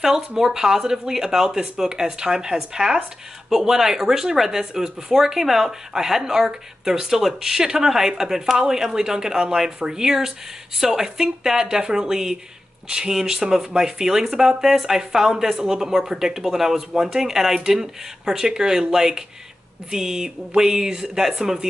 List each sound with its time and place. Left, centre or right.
0.4 s speech: centre